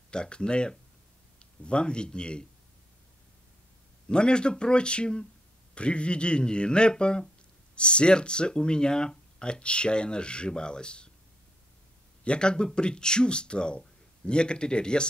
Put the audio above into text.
Так НЭП, вам видней. Но, между прочим, при введении НЭПа сердце у меня отчаянно сжималось. Я как бы предчувствовал некоторые резкие.